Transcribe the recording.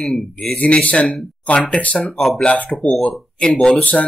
Invagination, contraction of blastopore, involution.